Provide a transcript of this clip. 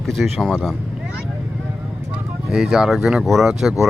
কিছুই সমাধান। এই যে আরেকজনে ঘোরাচ্ছে।